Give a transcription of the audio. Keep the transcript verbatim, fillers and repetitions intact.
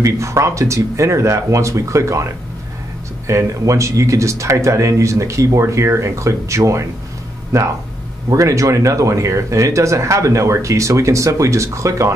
Be prompted to enter that once we click on it. And once you can just type that in using the keyboard here and click join. Now, we're gonna join another one here, and it doesn't have a network key, so we can simply just click on